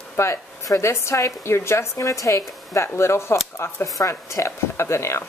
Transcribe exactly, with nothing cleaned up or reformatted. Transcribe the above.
But for this type, you're just gonna take that little hook off the front tip of the nail.